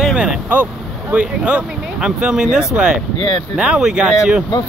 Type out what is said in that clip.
Wait a minute. Oh, wait. Are you filming me? I'm filming this way. Yeah, now we got you. We'll